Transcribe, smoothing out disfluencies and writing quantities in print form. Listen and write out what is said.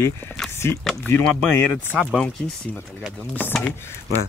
Se vira uma banheira de sabão aqui em cima, tá ligado? Eu não sei, mano.